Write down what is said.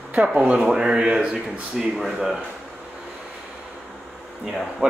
Couple little areas you can see where the, you know, what.